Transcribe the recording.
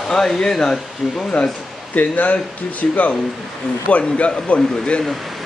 啊，伊彼若像讲若电啊吸收到有满甲满过免啊。